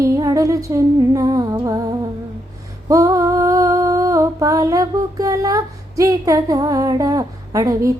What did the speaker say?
అడలుచున్నావా? ఓ పాలబుగ్గల జీతగాడ అడవి.